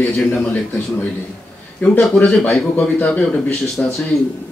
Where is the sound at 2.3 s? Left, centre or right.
Centre.